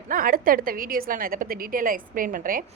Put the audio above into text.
அடுத்தடுத்த வீடியோஸ்லாம் நான் இதை பற்றி டீட்டெயிலாக எக்ஸ்பிளைன் பண்ணுறேன்.